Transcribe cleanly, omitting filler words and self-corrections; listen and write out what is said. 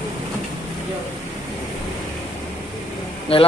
Ngày.